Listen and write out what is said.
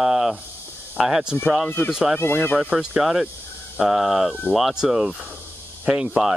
I had some problems with this rifle whenever I first got it. Lots of hang fire.